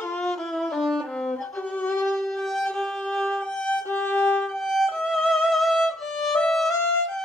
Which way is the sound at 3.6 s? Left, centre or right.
Left.